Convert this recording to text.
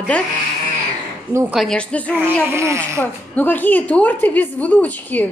Да? Ну, конечно же, у меня внучка. Ну, какие торты без внучки?